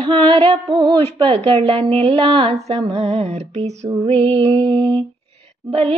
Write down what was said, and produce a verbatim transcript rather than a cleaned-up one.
ಹಾರ ಪುಷ್ಪಗಳನ್ನೆಲ್ಲ ಸಮರ್ಪಿಸುವೆ. ಬಲ್ಲ.